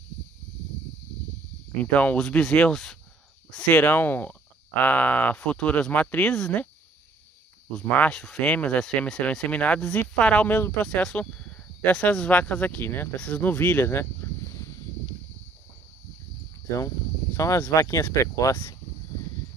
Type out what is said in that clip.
Então os bezerros serão as futuras matrizes, né? Os machos, fêmeas, as fêmeas serão inseminadas e fará o mesmo processo dessas vacas aqui, né? Dessas novilhas, né? Então são as vaquinhas precoces.